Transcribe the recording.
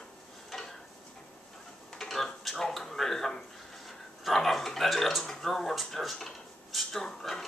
You're choking me and trying to.